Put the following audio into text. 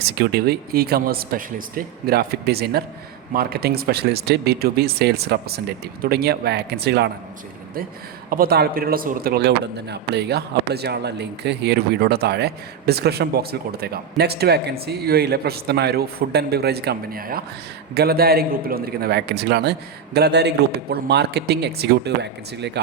Executive, e-commerce specialist, graphic designer, marketing specialist, B2B sales representative തുടങ്ങിയ വാക്കൻസികളാണ് announce ചെയ്തിരിക്കുന്നത്. അപ്പോൾ താല്പര്യമുള്ള സുഹൃത്തുക്കളൊക്കെ ഉടൻ തന്നെ അപ്ലൈ ചെയ്യുക. അപ്ലൈ ചെയ്യാനുള്ള ലിങ്ക് ഈ ഒരു വീഡിയോയുടെ താഴെ ഡിസ്ക്രിപ്ഷൻ ബോക്സിൽ കൊടുത്തേക്കാം. Next vacancy യുഎഇയിലെ പ്രശസ്തമായൊരു food and beverage കമ്പനിയായ ഗലദാരി ഗ്രൂപ്പിൽ വന്നിരിക്കുന്ന വാക്കൻസികളാണ്. ഗലദാരി ഗ്രൂപ്പ് ഇപ്പോൾ മാർക്കറ്റിംഗ് എക്സിക്യൂട്ടീവ് വാക്കൻസികളിലേക്ക്.